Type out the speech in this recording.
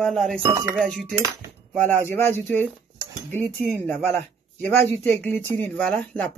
La recette, je vais ajouter, voilà, je vais ajouter glycine, là, voilà. Je vais ajouter glycine, voilà, la.